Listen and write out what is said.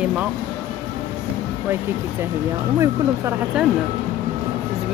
وايكيكي حتى هي. المهم كلهم صراحة.